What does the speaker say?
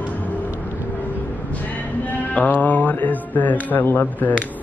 Oh, what is this? I love this.